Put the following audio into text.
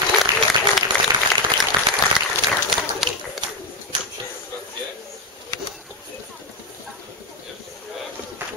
Gratulacje.